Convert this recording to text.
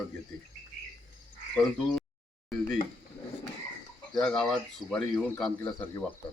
घेते, परंतु निधी त्या गावात सुपारी घेऊन काम केल्यासारखे वागतात.